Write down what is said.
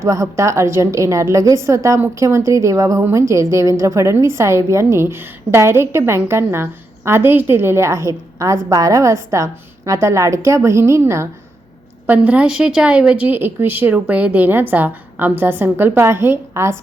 हप्ता अर्जंट येणार. लगेच स्वतः मुख्यमंत्री देवाभाऊ म्हणजेच देवेंद्र फडणवीस साहेब यांनी डायरेक्ट बँकांना आदेश दिलेले आहेत. आज 12 वाजता आता लाडक्या बहिणींना 1500च्या ऐवजी 2100 रुपये देण्याचा आमचा संकल्प आहे. आज.